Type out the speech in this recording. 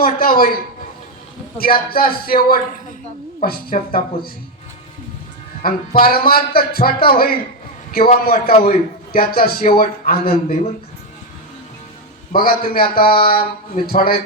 मोठा होईल त्याचा शेवट पश्चातापच आहे. आणि परमार्थ छोटा होईल किंवा मोठा होईल त्याचा शेवट आनंद आहे बरं का. बघा तुम्ही आता मी थोडा.